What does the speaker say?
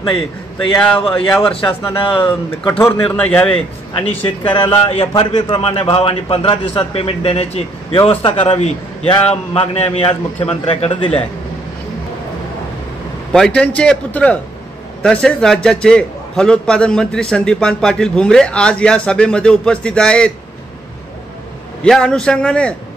नाही, तर यावर शासनानं कठोर निर्णय घ्यावे आणि शेतकऱ्याला FRP प्रमाणे भाव आणि 15 दिवसात पेमेंट देण्याची व्यवस्था करावी, या मागण्या आम्ही आज मुख्यमंत्र्यांकडे दिल्या आहे. पैठणचे पुत्र तसेच राज्याचे फलोत्पादन मंत्री संदीपान पाटील भुमरे आज या सभेमध्ये उपस्थित आहेत. या अनुषंगाने.